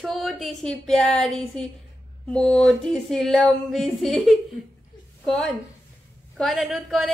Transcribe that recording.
छोटी सी प्यारी सी मोटी सी लंबी सी कौन कौन अनिरुद्ध कौन है?